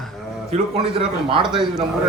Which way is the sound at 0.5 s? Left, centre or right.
Centre.